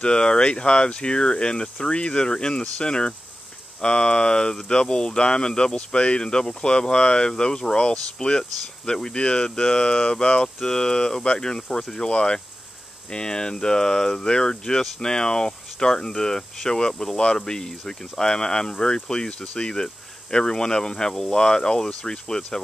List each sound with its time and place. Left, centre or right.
0.0 s speech: left